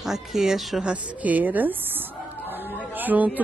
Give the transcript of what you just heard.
Aqui as churrasqueiras, junto.